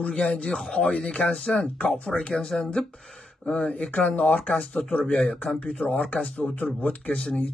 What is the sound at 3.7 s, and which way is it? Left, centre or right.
Speech, left.